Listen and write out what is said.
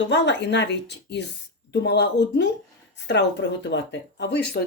Готувала і навіть думала одну страву приготувати, а вийшло.